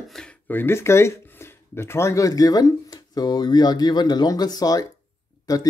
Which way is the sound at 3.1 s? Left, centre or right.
Left.